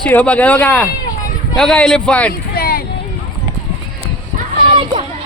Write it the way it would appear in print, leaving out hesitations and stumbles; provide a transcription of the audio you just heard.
हो बघा, बघा, बघा एलिफंट.